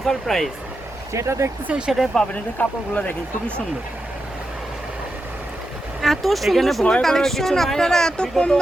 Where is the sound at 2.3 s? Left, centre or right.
Left.